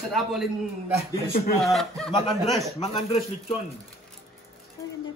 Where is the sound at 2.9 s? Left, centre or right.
Left.